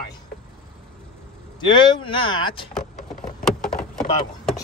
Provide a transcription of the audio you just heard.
Do not buy one.